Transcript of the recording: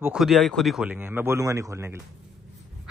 वो खुद ही आके खुद ही खोलेंगे, मैं बोलूँगा नहीं खोलने के लिए।